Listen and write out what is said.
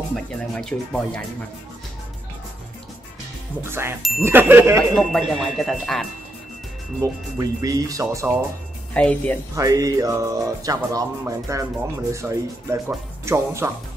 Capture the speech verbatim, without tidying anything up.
មិនយ៉ាងមកជួយបរិយាយមក មុខស្អាត មុខមិនយ៉ាងមកគេថាស្អាត មុខ V V សស ហើយទៀត ហើយចាប់អារម្មណ៍មែនតើហ្មងមនុស្សស្រីដែលគាត់ចងសក់។